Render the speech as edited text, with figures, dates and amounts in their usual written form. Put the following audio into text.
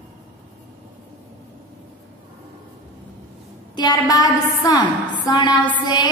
ત્યારબાદ સણ, સણ આવશે.